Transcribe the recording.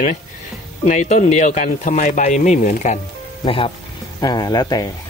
ห็นไหม ในต้นเดียวกันทำไมใบไม่เหมือนกันนะครับ แล้วแต่